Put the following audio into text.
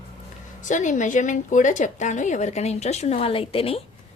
So నేను measurement కూడా చెప్తాను, ఎవరికైనా ఇంట్రెస్ట్ ఉన్న వాళ్ళైతేనే.